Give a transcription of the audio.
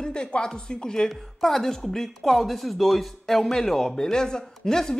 34 5G para descobrir qual desses dois é o melhor, beleza? Nesse